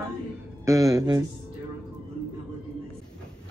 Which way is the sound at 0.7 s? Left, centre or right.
Centre.